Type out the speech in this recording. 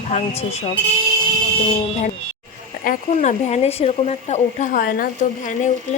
ভাঙছে সব। তো ভ্যান এখন না ভ্যানে সেরকম একটা ওঠা হয় না, তো ভ্যানে উঠলে।